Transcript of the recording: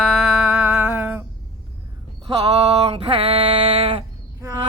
ของแพ้